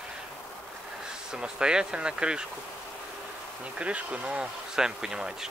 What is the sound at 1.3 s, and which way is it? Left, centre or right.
Speech, centre.